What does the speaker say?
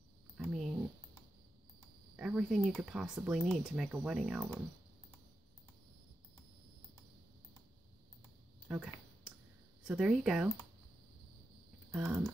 I mean, everything you could possibly need to make a wedding album. Okay, so there you go.